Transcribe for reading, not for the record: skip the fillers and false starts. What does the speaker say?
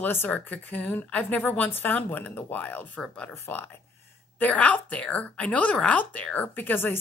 Or a cocoon. I've never once found one in the wild for a butterfly. They're out there. I know they're out there because I